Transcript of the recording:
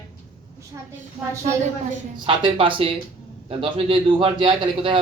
সাতের পাশে। সাতের পাশে। তাহলে দশমিক যদি দু ঘর যায় তাহলে কোথায়?